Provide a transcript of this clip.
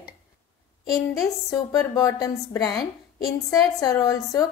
In this Super Bottoms brand, insides are also